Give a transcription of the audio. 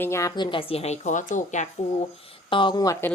ย่าเพิ่นก็สิให้ขอโชคจากปู่ต่องวดกัน